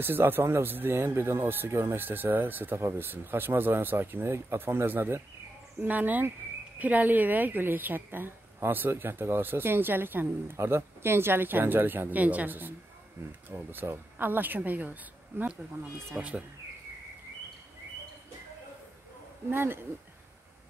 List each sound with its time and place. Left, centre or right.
0.0 s speech: right
1.7 s speech: right
2.0 s speech: right
19.5 s speech: right